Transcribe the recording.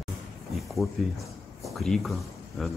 И копий Крика.